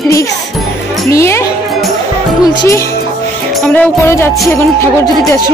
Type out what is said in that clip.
Risk নিয়ে তুলছি। আমরা উপরে যাচ্ছি এখন, ঠাকুর যদি দর্শন।